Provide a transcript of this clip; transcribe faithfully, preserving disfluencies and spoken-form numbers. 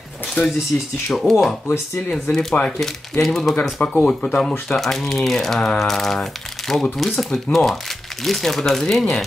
Что здесь есть еще? О, пластилин, залипаки. Я не буду пока распаковывать, потому что они а, могут высохнуть, но есть у меня подозрение,